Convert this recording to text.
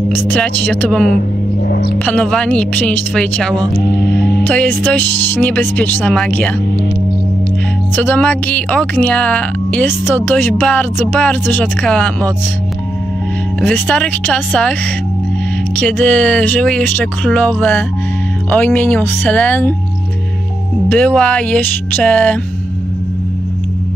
Stracić nad tobą panowanie i przenieść twoje ciało. To jest dość niebezpieczna magia. Co do magii ognia, jest to dość bardzo, bardzo rzadka moc. W starych czasach, kiedy żyły jeszcze królowe o imieniu Selen, była jeszcze.